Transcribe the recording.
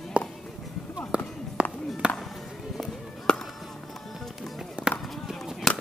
Come on, please.